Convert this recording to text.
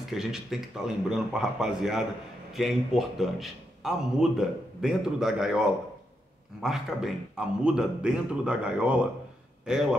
Que a gente tem que estar lembrando para a rapaziada que é importante. A muda dentro da gaiola, marca bem, a muda dentro da gaiola, ela